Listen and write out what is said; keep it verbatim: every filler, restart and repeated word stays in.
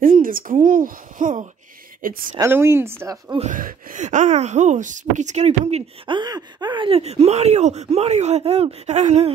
Isn't this cool? Oh, it's Halloween stuff. Oh, ah, oh, spooky, scary pumpkin. Ah, ah, Mario, Mario, help. Ah.